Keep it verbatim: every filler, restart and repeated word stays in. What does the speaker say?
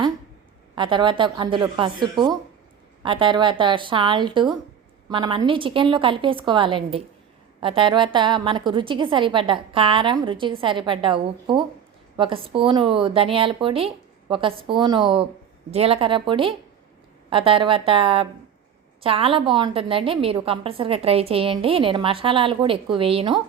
ఆ తర్వాత అందులో పసుపు, ఆ తర్వాత సాల్టు, మనం అన్నీ చికెన్లో కలిపేసుకోవాలండి. ఆ తర్వాత మనకు రుచికి సరిపడ్డ కారం, రుచికి సరిపడ్డ ఉప్పు, ఒక స్పూను ధనియాల పొడి, ఒక స్పూను జీలకర్ర పొడి. ఆ తర్వాత చాలా బాగుంటుందండి, మీరు కంపల్సరీగా ట్రై చేయండి. నేను మసాలాలు కూడా ఎక్కువ వేయను.